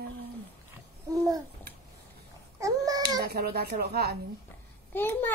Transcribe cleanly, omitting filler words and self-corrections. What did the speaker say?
Dah thla rawh, dah thla rawh kha amin.